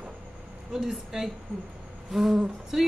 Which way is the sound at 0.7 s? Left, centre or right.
Centre.